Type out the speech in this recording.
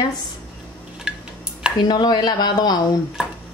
Y no lo he lavado aún.